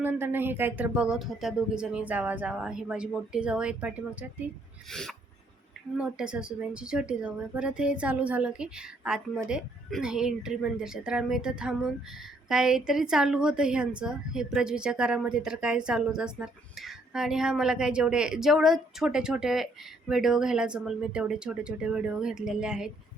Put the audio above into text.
नंतर ना हे काहीतरी बघत होत्या दोघीजणी जावा जावा. ही माझी मोठी जाऊ आहेत पाठीमागच्या, ती मोठ्या सासूबाईंची छोटी जाऊ आहे. परत हे चालू झालं की आतमध्ये हे एंट्री मंदिरच्या. तर आम्ही इथं थांबून काहीतरी चालू होतं ह्यांचं. हे प्रजवीच्या घरामध्ये तर काही चालूच असणार. आणि हा मला काही जेवढं छोटे छोटे व्हिडिओ घ्यायला जमल मी तेवढे छोटे छोटे व्हिडिओ घेतलेले आहेत.